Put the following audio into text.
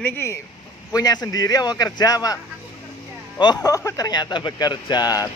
Ini ki punya sendiri apa kerja, Pak? Aku bekerja. Oh, ternyata bekerja.